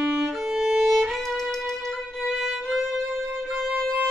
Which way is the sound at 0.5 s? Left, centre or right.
Centre.